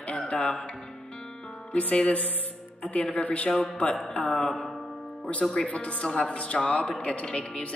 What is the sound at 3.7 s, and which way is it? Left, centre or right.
Speech, left.